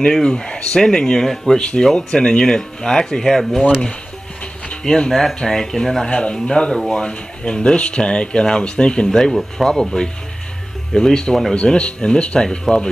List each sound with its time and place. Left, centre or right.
0.1 s speech: centre
1.6 s speech: left
4.8 s speech: left
6.0 s speech: left
9.3 s speech: centre
9.7 s speech: centre
12.7 s speech: centre